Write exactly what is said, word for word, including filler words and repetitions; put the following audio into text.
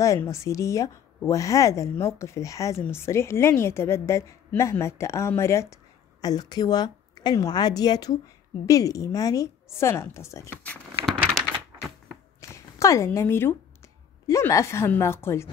المصيرية، وهذا الموقف الحازم الصريح لن يتبدل مهما تآمرت القوى المعادية. بالإيمان سننتصر. قال النمر: لم أفهم ما قلت.